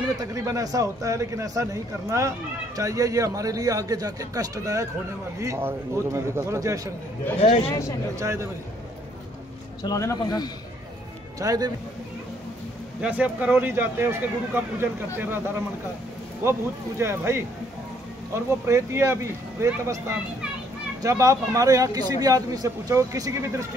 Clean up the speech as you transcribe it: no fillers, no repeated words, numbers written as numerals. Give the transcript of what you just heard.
में तकरीबन ऐसा होता है, लेकिन ऐसा नहीं करना चाहिए, ये हमारे लिए आगे जाके कष्टदायक होने वाली होती है। बोलो जय शनि। चाय दे भाई, चला देना पंखा। चाय दे। जैसे आप करौली जाते हैं, उसके गुरु का पूजन करते हैं राधा रमन का, वो भूत पूजा है भाई, और वो प्रेत ही है अभी प्रेत अवस्था में। जब आप हमारे यहाँ किसी भी आदमी से पूछो, किसी की भी दृष्टि।